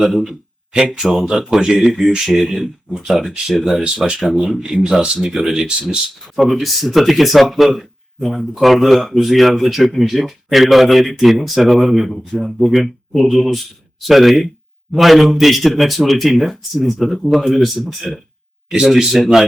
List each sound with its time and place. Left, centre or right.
0.0 s speech: centre
1.3 s speech: centre
3.8 s speech: right
4.4 s speech: centre
4.8 s speech: centre
6.2 s speech: centre